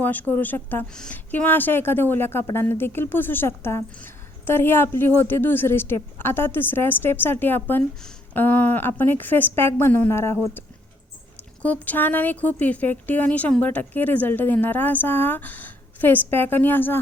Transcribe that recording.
Wash करू शकता किंवा अशा एखाद्या ओल्या कापडाने देखील पुसू शकता. तर ही आपली होती दुसरी स्टेप. आता तिसऱ्या स्टेपसाठी आपण एक फेस पॅक बनवणार आहोत. खूप छान आणि खूप इफेक्टिव्ह आणि 100% रिझल्ट देणारा असा हा फेस पॅक आणि असा.